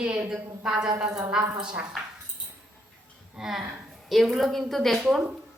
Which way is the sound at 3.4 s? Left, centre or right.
Centre.